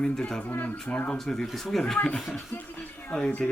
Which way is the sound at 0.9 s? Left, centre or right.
Left.